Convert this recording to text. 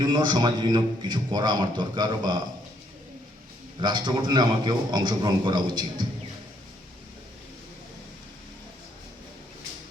জন্য, সমাজের জন্য কিছু করা আমার দরকার বা রাষ্ট্র গঠনে আমাকেও অংশগ্রহণ করা উচিত।